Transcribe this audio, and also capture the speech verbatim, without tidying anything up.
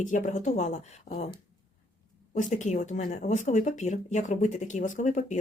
Я приготувала ось такий от у мене восковий папір. Як робити такий восковий папір?